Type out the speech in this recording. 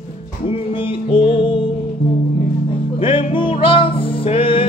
海を眠らせ。